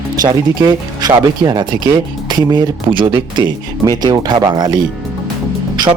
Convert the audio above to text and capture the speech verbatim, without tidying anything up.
চারিদিকে সাবেকিয়ানা থেকে থিমের পুজো দেখতে মেতে ওঠা বাঙালি। সব।